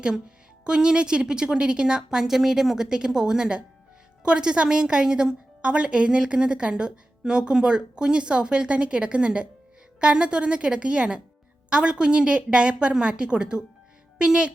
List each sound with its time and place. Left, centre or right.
0.6 s a woman's voice: centre